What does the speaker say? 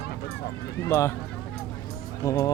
บ่ โอ้